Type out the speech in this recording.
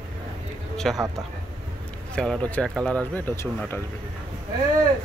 হচ্ছে হাতা, স্যালাড হচ্ছে এক কালার আসবে, এটা হচ্ছে ওড়নাটা আসবে।